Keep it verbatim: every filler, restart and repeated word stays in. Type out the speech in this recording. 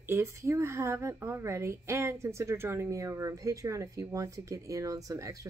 If you haven't already, and consider joining me over on Patreon if you want to get in on some extra